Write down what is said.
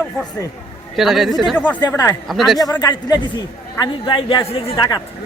পড়ছে। কে টাকা দিছে? পড়ছে এবার। আপনি আমি আবার গাড়ি তুলে দিছি, আমি ভাই ব্যাগ দেখছি ডাকাত।